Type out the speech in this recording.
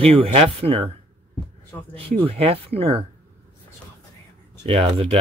Hugh Hefner. Hugh Hefner. Yeah, the